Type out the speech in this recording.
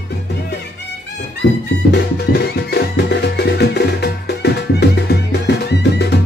(no speech)